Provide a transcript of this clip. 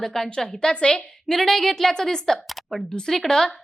उत्पादकांच्या हिताचे निर्णय घेतल्याचं दिसतं. पण दुसरीकडं